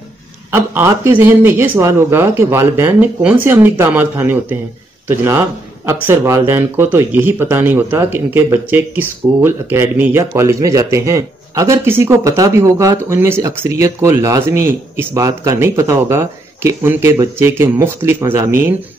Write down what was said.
अब आपके जहन में ये सवाल होगा कि वालिदैन ने कौन से अमली इकदाम उठाने होते हैं। तो जनाब, अक्सर वालिदैन को तो यही पता नहीं होता कि इनके बच्चे किस स्कूल, अकेडमी या कॉलेज में जाते हैं। अगर किसी को पता भी होगा तो उनमें से अक्सरियत को लाजमी इस बात का नहीं पता होगा कि उनके बच्चे के मुख्तलिफ मज़ामीन।